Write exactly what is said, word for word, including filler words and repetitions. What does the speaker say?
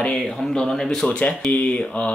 हम दोनों ने भी सोचा है कि।